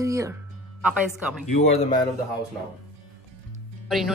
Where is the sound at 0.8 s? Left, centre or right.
Centre.